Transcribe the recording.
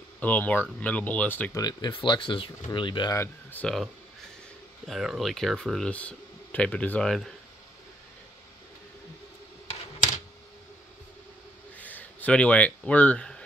A little more minimalistic, but it flexes really bad, so I don't really care for this type of design. So anyway, we're